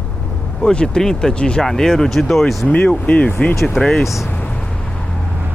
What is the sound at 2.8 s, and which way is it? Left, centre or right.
Speech, left.